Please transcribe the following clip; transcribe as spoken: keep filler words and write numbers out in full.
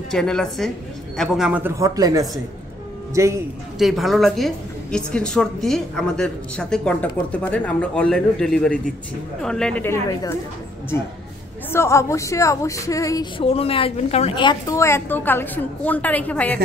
Channel আছে এবং আমাদের হটলাইন আছে, যেইটাই ভালো লাগে স্ক্রিনশট দিয়ে আমাদের সাথে কন্ট্যাক্ট করতে পারেন। আমরা অনলাইনেও ডেলিভারি দিচ্ছি। অনলাইনে ডেলিভারি দেওয়া যাবে। জি। সো অবশ্যই অবশ্যই শোরুমে আসবেন, কারণ এত এত কালেকশন কোনটা রেখে ভাইয়া।